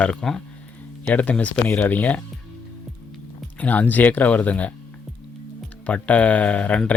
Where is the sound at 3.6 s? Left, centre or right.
Left.